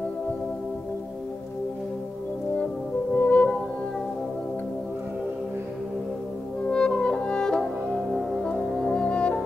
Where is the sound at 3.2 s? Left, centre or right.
Left.